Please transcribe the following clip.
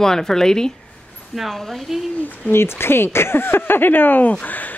Want it for Lady? No, Lady needs pink. I know.